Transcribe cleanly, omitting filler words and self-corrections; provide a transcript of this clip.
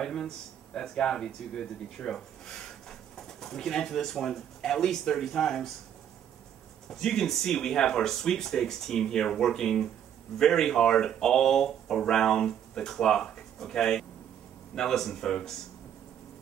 Vitamins? That's gotta be too good to be true. We can enter this one at least 30 times. As you can see, we have our sweepstakes team here working very hard all around the clock, okay? Now listen, folks.